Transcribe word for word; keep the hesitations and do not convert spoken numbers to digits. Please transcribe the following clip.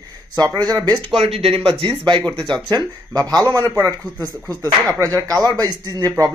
So আপনারা যারা best quality denim বা জিন্স বাই করতে চাচ্ছেন বা ভালো মানের প্রোডাক্ট খুঁজতেছেন, আপনারা যারা কালার বা স্টিচ নিয়ে প্রবলেম।